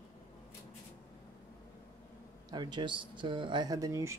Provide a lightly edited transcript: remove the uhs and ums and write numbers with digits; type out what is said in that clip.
I had an